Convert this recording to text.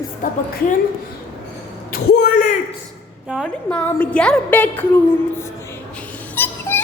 Bakın. Tuvalet. Yani namı diğer backrooms.